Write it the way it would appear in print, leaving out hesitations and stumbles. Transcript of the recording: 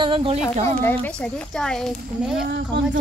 Có lý cho. Đấy bé sẽ đi chơi cũng mấy không.